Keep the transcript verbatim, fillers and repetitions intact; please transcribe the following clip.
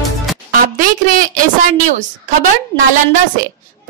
आप देख रहे हैं S R news, खबर नालंदा से।